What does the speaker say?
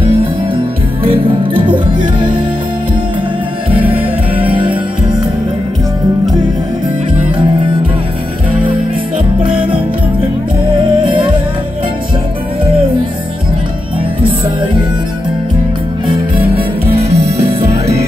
E perguntou por quê, mas eu não respondi. Só pra não te ofender, eu disse adeus e saí. Saí.